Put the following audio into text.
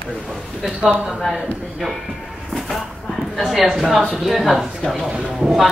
Utgång nummer 9. Jag säger alltså plan 23 Helsinki. Plan.